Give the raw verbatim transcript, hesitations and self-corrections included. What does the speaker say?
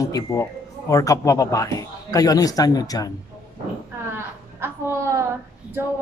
Tibok or kapwa babae. Kayo, anong stand nyo dyan? Ah, ako, jowa.